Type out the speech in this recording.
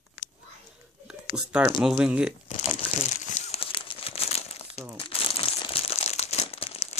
We'll start moving it. Okay. So.